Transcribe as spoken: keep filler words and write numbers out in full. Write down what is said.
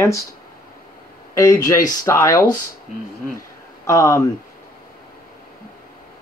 Against A J Styles. Mm-hmm. Um,